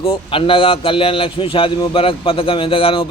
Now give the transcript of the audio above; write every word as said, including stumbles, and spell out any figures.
అండగా కళ్యాణ లక్ష్మి, షాదీ ముబారక్ పథకం ఎంతగానో.